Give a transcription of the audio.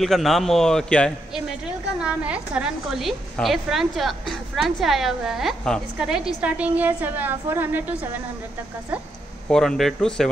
का नाम क्या है? ये मटेरियल का नाम है सरन कोली। हाँ। ये फ्रेंच से आया हुआ है। हाँ। इसका रेट स्टार्टिंग है 400 to 700 तक का सर। 400 to